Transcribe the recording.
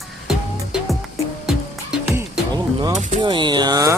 Oğlum ne yapıyorsun ya?